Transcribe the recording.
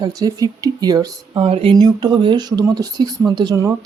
থাকছে 50 ইয়ার্স। আর এই নিয়োগটা হবে শুধুমাত্র 6 মান্থের জন্য।